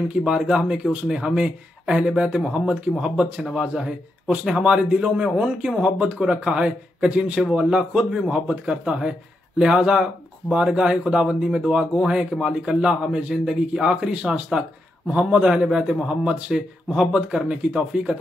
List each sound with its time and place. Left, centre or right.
0.1 s speech: centre